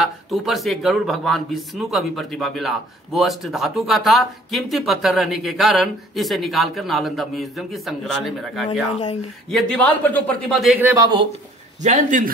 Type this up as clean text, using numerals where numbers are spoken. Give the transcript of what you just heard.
तो ऊपर से एक गरुड़ भगवान विष्णु का भी प्रतिमा मिला। वो अष्ट धातु का था, कीमती पत्थर रहने के कारण इसे निकालकर नालंदा म्यूजियम की संग्रहालय में रखा गया। ये दीवार पर जो प्रतिमा देख रहे हैं बाबू, जयंत।